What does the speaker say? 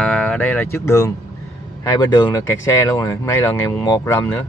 Đây là trước đường, hai bên đường là kẹt xe luôn rồi. Hôm nay là ngày mùng 1 rằm nữa.